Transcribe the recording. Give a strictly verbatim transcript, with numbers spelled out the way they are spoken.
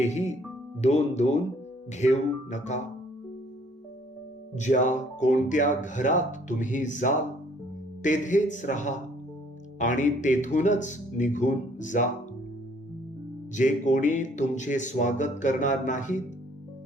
ही दोन दोन घेऊ नका. ज्या कोणत्या घरात तुम्ही जाल तेथेच राहा आणि तेथूनच निघून जा. जे कोणी तुमचे स्वागत करणार नाहीत.